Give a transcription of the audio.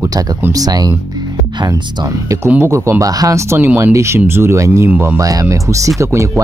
Kutaka kumsign Hanstone. Ikumbukwe kwamba Hanstone ni mwandishi mzuri wa nyimbo ambaye amehusika kwenye.